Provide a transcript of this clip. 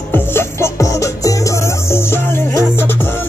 싶어.